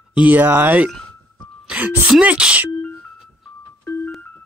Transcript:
Yeah. Snitch!